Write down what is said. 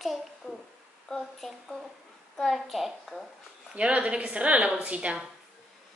Y ahora tenés que cerrar la bolsita.